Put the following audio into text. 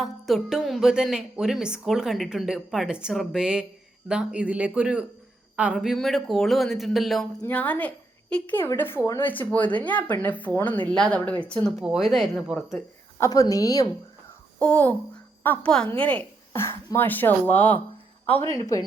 തൊട്ട് മുമ്പ് തന്നെ ഒരു മിസ് കോൾ കണ്ടിട്ടുണ്ട്. പടച്ച റബ്ബേ, ദാ ഇതിലേക്കൊരു അറബിയമ്മയുടെ കോള് വന്നിട്ടുണ്ടല്ലോ. ഞാൻ ഇക്ക എവിടെ ഫോൺ വെച്ച് പോയത്? ഞാൻ പെണ്ണെ ഫോണൊന്നും ഇല്ലാതെ അവിടെ വെച്ചൊന്ന് പോയതായിരുന്നു പുറത്ത്. അപ്പോൾ നീയും ഓ അപ്പോൾ അങ്ങനെ മാഷല്ലാ, അവനൊരു പെണ്ണ്.